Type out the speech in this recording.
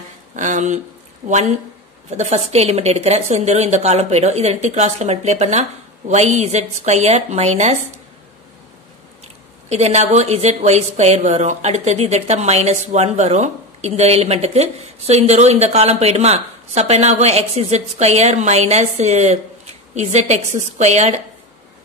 One the first element எடுக்கிறேன். So இந்த row இந்த காலம் போயிடும். இது ரெண்டு கிராஸ்ல மல்டிப்ளை பண்ணா Y Z square minus இது என்னாகும்? Z Y square வரும். அடுத்தது இது எடுத்தா -1 வரும் இந்த எலிமெண்ட்டுக்கு. ஸோ இந்த ரோ இந்த காலம் போயிடுமா? ஸோ அப்போ என்ன ஆகும்? X z square minus z x square.